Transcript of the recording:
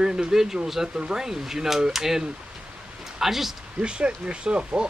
Individuals at the range, you know, and I just... You're setting yourself up.